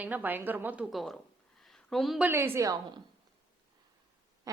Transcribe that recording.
பயங்கரமாக தூக்கம் வரும், ரொம்ப லேசி ஆகும்.